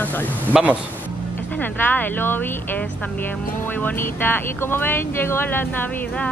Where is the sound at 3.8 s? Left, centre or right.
Left.